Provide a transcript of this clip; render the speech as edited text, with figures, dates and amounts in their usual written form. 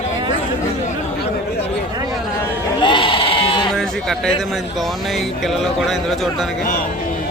Friends, ఈ కట్ట అయితే మంచి బాగున్నాయి ఈ పిల్లలు కూడా ఇందులో చూడటానికి.